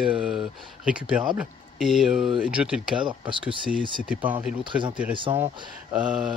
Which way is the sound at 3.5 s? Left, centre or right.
Centre.